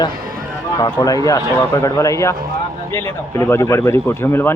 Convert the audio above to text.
કાકો લાવી ગયા, આસો કાકો ગડવા લાવી ગયા. પેલી બાજુ પડી બધી કોઠીઓ મિલવાની.